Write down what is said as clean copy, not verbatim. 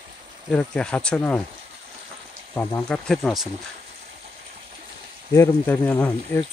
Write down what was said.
이렇게 하천을 다 망가뜨려 놨습니다. 여름 되면은 이렇게.